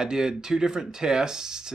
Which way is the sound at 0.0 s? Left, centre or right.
Centre.